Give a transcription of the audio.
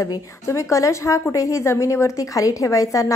तुम्ही कलश हा कुठेही जमिनीवरती खाली ठेवायचा.